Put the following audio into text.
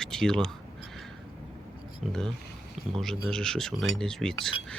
Хотіла. Да? Може, навіть щось вона й не звідси.